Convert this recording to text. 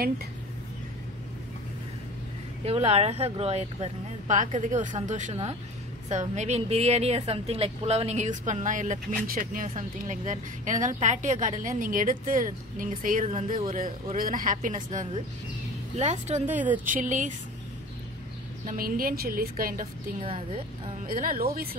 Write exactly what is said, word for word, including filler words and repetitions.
எவ்வளோ அழகாக க்ரோ ஆகிருக்கு பாருங்க. இது பார்க்கறதுக்கே ஒரு சந்தோஷம் தான். So maybe in biryani or something like pulao நீங்கள் யூஸ் பண்ணலாம், இல்லை mint chutney or something like that. இருந்தாலும் பேட்டியோ கார்டன்லேயே நீங்கள் எடுத்து நீங்கள் செய்கிறது வந்து ஒரு ஒரு விதமான ஹாப்பினஸ் தான் அது. லாஸ்ட் வந்து இது சில்லிஸ், நம்ம Indian chillies kind of thing தான் அது. இதெல்லாம் லோவிஸில்.